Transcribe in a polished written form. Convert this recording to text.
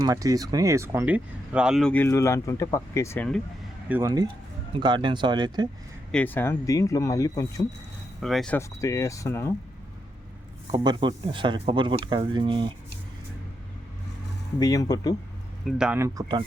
మట్టి తీసుకుని వేసుకోండి. రాళ్ళు గిళ్ళు లాంటివి ఉంటే పక్కకి వేసేయండి. ఇదిగోండి గార్డెన్ సాయిల్ అయితే వేసాను. దీంట్లో మళ్ళీ కొంచెం రైస్ హస్క్ వేస్తున్నాను. కొబ్బరి పొట్టు, సారీ కొబ్బరి పొట్టు కాదు, దీన్ని బియ్యం పొట్టు, ధాన్యం పొట్టు అంటారు.